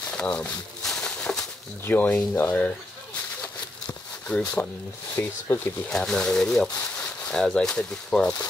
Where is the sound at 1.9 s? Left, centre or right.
Left.